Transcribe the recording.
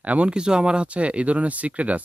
এমন কিছু আমার হচ্ছে এই ধরনের সিক্রেট আছে।